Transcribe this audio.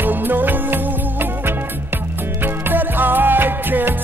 No, that I can't.